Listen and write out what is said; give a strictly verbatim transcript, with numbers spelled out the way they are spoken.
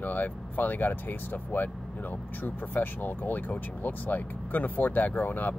You know, I finally got a taste of what, you know, true professional goalie coaching looks like. Couldn't afford that growing up.